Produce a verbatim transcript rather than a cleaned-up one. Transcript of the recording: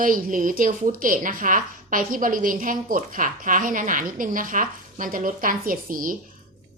ยหรือเจล food grade นะคะ ไปที่บริเวณแท่งกดค่ะ ทาให้หนาๆนิดนึงนะคะ มันจะลดการเสียดสี